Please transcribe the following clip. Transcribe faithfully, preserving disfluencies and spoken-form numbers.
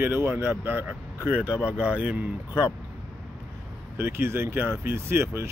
The one that uh, create a bag of him crap. So the kids then can't feel safe when.